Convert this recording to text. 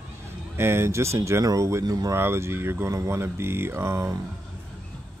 And just in general with numerology, you're going to want to be